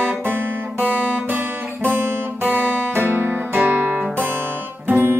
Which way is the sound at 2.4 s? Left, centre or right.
Right.